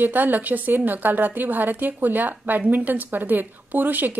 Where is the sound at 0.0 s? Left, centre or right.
Right.